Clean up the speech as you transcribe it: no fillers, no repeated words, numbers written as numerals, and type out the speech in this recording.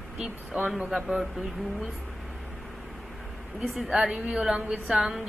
Tips on Mocapod to use. This is a review along with some